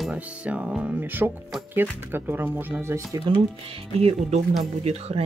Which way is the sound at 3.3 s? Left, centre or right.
Right.